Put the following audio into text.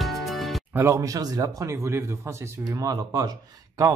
Alors mes chers élèves, prenez vos livres de français et suivez-moi à la page.